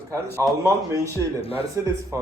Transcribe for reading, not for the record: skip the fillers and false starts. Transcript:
Kardeş, Alman menşeili Mercedes.